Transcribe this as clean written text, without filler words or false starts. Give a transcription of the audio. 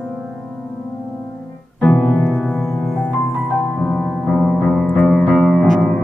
(no speech)